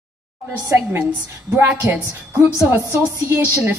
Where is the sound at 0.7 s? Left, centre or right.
Right.